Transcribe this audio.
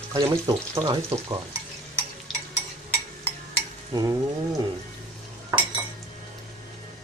เขายังไม่สุกต้องเอาให้สุกก่อน